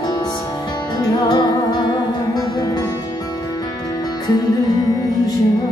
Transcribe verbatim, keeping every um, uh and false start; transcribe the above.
And our collusion.